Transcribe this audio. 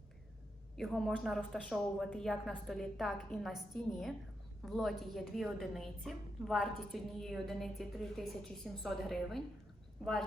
Його можна розташовувати як на столі, так і на стіні. В лоті є дві одиниці. Вартість однієї одиниці 3700 гривень. Вартість